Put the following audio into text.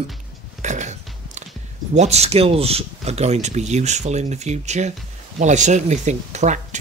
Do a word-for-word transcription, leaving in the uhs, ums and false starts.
What skills are going to be useful in the future? Well, I certainly think practice.